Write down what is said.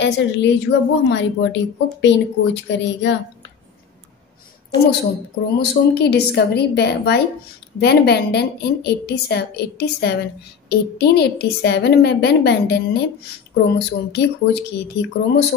Acid release हुआ वो हमारी बॉडी को पेन कोज करेगा। क्रोमोसोम की discovery by Van Benden in 1887 में वैन बेंडन ने क्रोमोसोम की खोज की थी। क्रोमोसोम।